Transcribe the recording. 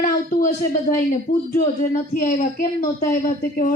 આવતું હશે બધાયને પૂછજો, જે નથી આવ્યા કેમ નહોતા આવ્યા, તે કે.